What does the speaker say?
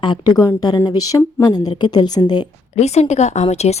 యాక్టివ్గా ఉంటారన్న విషయం మనందరికీ తెలిసిందే. రీసెంట్గా ఆమె చేసిన